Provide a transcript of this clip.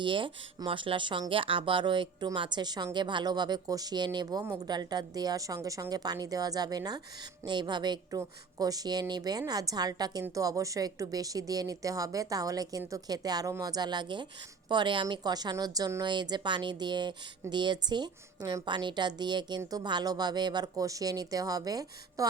দিয়ে মশলার সঙ্গে আবারও একটু মাছের সঙ্গে ভালোভাবে কষিয়ে নেব। মুগ ডালটা দেওয়ার সঙ্গে সঙ্গে পানি দেওয়া যাবে না, এইভাবে একটু কষিয়ে নেবেন। আর ঝালটা কিন্তু অবশ্যই একটু বেশি দিয়ে নিতে হবে, তাহলে কিন্তু খেতে আরও মজা লাগে। পরে আমি কষানোর জন্য এই যে পানি দিয়ে দিয়েছি, পানিটা দিয়ে কিন্তু ভালোভাবে এবার কষিয়ে নিতে হবে। তো।